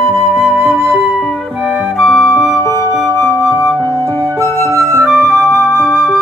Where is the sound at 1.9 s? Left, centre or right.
Centre.